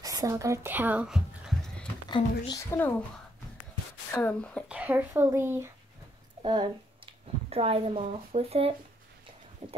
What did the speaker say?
So I got a towel, and we're just gonna like carefully dry them off with it.